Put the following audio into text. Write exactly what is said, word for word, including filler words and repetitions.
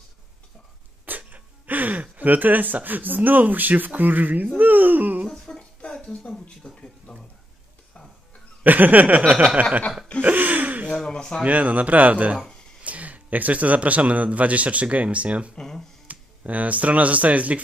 No T S A, znowu się wkurwi, no. Za dwa dni B, to znowu ci dopierdolę. Tak. Nie no, masakra. Nie no, naprawdę. Jak coś, to zapraszamy na dwadzieścia trzy Games, nie? Mhm. E, Strona zostaje zlikwidowana.